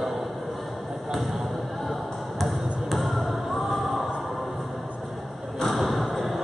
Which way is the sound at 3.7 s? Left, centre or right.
Centre.